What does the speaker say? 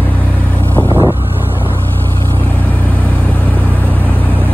(no speech)